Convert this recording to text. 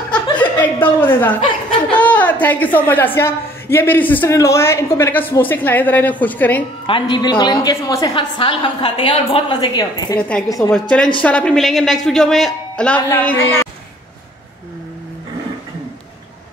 एकदम मजेदार। Thank you so much Asiya. ये मेरी sister in law है, इनको मैंने कहा समोसे खिलाएं जरा, इन्हें खुश करें। हाँ जी बिल्कुल, इनके समोसे हर साल हम खाते हैं और बहुत मजे के होते हैं। Thank you so much. चलें इंशाल्लाह फिर मिलेंगे नेक्स्ट वीडियो में। अल्लाह हाफिज़।